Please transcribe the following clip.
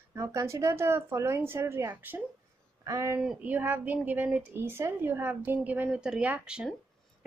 Now consider the following cell reaction, and you have been given with E cell, you have been given with a reaction.